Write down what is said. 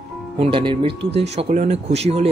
হুন্ডানের মৃত্যুতে সকলে অনেক খুশি হলে।